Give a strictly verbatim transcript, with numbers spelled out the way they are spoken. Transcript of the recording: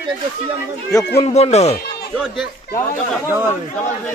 यो कुन बोन्ड हो?